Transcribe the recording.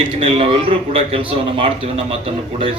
ದಿಕ್ಕಿನಲ್ಲಿ ನಾವೆಲ್ಲರೂ ಕೂಡ ಕೆಲಸವನ್ನು ಮಾಡ್ತೀವಿ. ನಮ್ಮ ಮಾತನ್ನು ಕೂಡ.